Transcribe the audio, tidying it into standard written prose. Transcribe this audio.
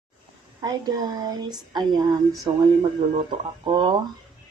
Hi guys! Ayan. So ngayon magluluto ako.